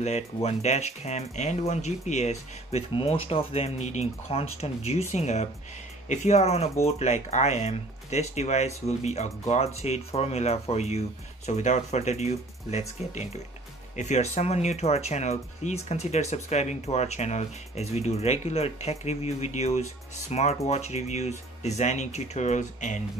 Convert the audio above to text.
One dash cam and one GPS, with most of them needing constant juicing up. If you are on a boat like I am, this device will be a godsend formula for you. So without further ado, let's get into it. If you are someone new to our channel, please consider subscribing to our channel as we do regular tech review videos, smartwatch reviews, designing tutorials, and